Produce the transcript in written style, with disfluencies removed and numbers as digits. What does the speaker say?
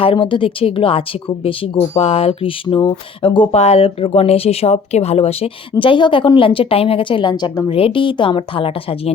ভাইয়ের মধ্যে দেখছি এগুলো আছে খুব বেশি, গোপাল, কৃষ্ণ, গোপাল, গণেশ এসবকে ভালোবাসে। যাই হোক, এখন লাঞ্চের টাইম হয়ে গেছে, লাঞ্চ একদম রেডি। তো আমার থালাটা সাজিয়ে।